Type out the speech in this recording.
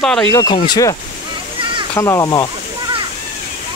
大的一个孔雀，看到了吗？